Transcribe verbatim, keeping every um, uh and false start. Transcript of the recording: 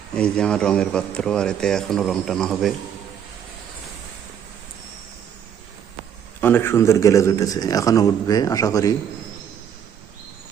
এই যে আমার রঙের পাত্র, আর এতে এখনো রং টানা হবে। অনেক সুন্দর গ্লেজ উঠেছে, এখনো উঠবে আশা করি।